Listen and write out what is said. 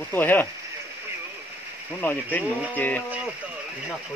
Kuv tuaj thiab. Hnub no ces peb nuv ces.